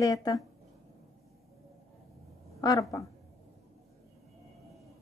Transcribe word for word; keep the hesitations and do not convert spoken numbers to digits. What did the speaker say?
تلاتة، أربعة.